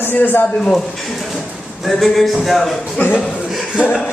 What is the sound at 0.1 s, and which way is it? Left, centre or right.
Speech, left.